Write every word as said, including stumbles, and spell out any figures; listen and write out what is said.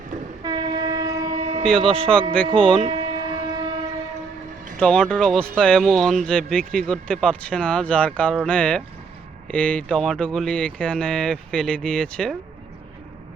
প্রিয় দর্শক দেখুন, টমেটোর অবস্থা এমন যে বিক্রি করতে পারছে না, যার কারণে এই টমেটোগুলি এখানে ফেলে দিয়েছে।